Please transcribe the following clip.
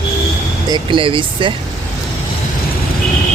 1:20.